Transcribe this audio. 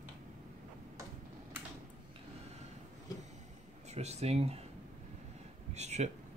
First thing, we strip.